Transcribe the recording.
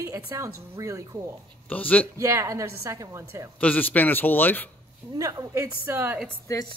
It sounds really cool. Does it? Yeah, and there's a second one too. Does it span his whole life? No, it's this.